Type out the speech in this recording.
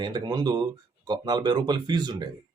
ఇంతకుముందు 40 రూపాయల ఫీజు ఉండేది.